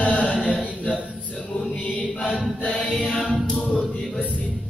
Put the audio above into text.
Indah, semuni pantai yang putih bersih.